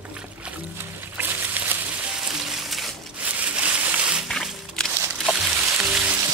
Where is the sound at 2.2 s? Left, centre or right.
Centre.